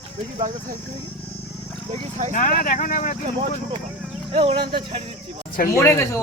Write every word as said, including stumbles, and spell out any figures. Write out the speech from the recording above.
দেখি বাগদা সাইজ দেখি দেখি সাইজ। না না, দেখো না, মরে গেছে।